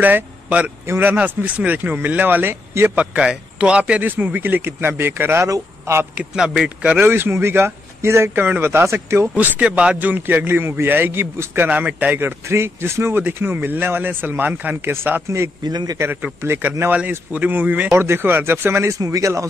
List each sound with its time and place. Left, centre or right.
0.0 s a man's voice: right
3.0 s a man's voice: centre; by 6.0 s right
6.3 s speech: centre
7.0 s speech: right
9.4 s a man's voice: centre
15.2 s speech: right
15.6 s a man's voice: right
16.4 s speech: right
17.3 s a man's voice: right
17.9 s speech: right
18.9 s a man's voice: right